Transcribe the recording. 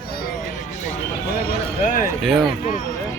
ఏం?